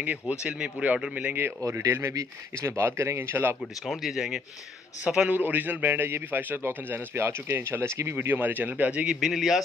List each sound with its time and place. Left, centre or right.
0.0 s a man's voice: right
1.6 s speech: right
3.8 s a man's voice: centre
5.3 s a man's voice: right
9.0 s a man's voice: centre